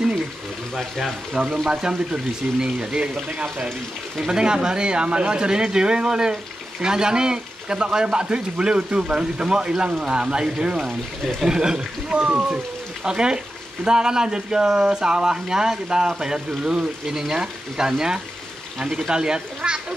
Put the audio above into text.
Sini 24 jam. 24 jam tidur di sini. Jadi Yang penting ngabari. Yang penting ngabari aman. Kok jarine dhewe engko le. Sing ngancani ketok kaya Pak Dwi jebule udu bareng ditemok ilang. Nah, mlayu dhewe, Man. Oke, kita akan lanjut ke sawahnya. Kita bayar dulu ininya, ikannya. Nanti kita lihat.